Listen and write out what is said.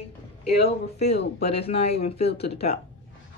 It overfilled, but it's not even filled to the top.